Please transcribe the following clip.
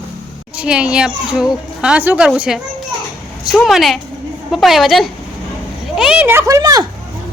છે અહીંયા જો. હા, શું કરવું છે? શું મને પપ્પા આવ્યા, ચાલ. એ ના ખોલમાં.